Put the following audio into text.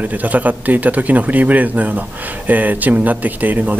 で戦っていた時のフリーブレイズのようなチームになってきているので。